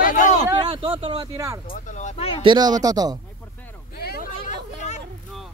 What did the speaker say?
Toto lo va a tirar. Tira, Toto. No hay portero. No.